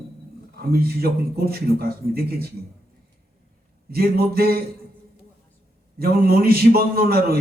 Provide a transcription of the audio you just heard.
আমি সে যখন করছিল কাজ আমি দেখেছি যে এর মধ্যে যেমন মনীষী বন্দনা রয়েছে।